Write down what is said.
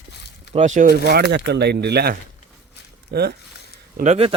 പ്രാവശ്യം ഒരുപാട് ചക്ക ഉണ്ടായിട്ടുണ്ട് അല്ലേ? ഉണ്ടാക്ക്.